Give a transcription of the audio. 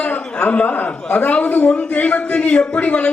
ஆமா. அதாவது உன் தெய்வத்தை நீ எப்படி வணங்க.